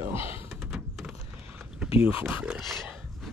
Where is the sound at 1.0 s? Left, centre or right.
Centre.